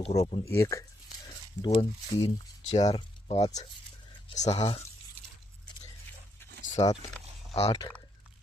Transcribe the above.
करू आपण. 1, 2, 3, 4, 5, 6, 7, 8.